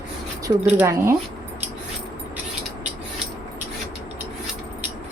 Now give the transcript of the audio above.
చూద్దురు కానీ.